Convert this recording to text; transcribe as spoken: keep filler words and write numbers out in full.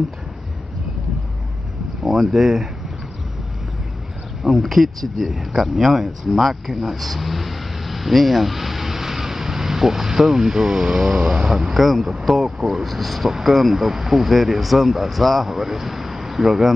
Onde um kit de caminhões, máquinas, vinha cortando, arrancando tocos, destocando, pulverizando as árvores, jogando.